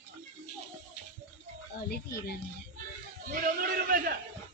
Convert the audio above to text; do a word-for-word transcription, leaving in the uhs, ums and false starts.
കളി തീരാനായി.